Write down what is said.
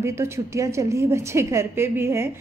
अभी तो छुट्टियां चल रही है, बच्चे घर पे भी हैं।